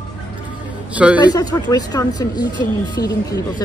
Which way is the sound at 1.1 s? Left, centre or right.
Centre.